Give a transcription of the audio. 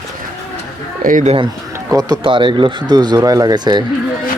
এই দেখেন কত তার, এগুলো শুধু জোড়ায় লাগাইছে।